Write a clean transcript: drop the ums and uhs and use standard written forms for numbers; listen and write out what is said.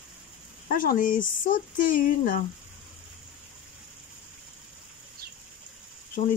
Ah, j'en ai sauté une. J'en ai